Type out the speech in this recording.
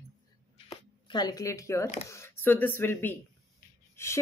Calculate here. So this will be